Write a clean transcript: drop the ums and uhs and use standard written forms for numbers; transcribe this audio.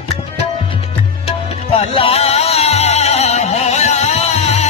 بھلا ہویا۔